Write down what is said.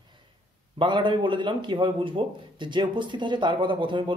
বাংলাটা আমি বলে দিলাম কিভাবে বুঝবো, যে যে উপস্থিত আছে তার কথা প্রথমে।